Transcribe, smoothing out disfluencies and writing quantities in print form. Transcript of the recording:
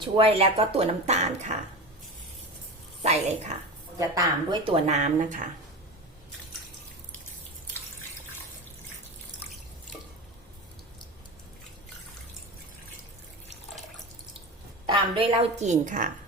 ช่วยแล้วก็ตัวน้ำตาลค่ะ ใส่เลยค่ะ จะตามด้วยตัวน้ำนะคะ ตามด้วยเหล้าจีนค่ะ